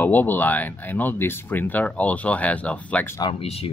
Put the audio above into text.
Wobble line, I know this printer also has a FlexArm issue.